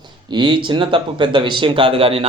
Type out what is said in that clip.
ఈ చిన్న తప్పు పెద్ద విషయం కాదు కానీ.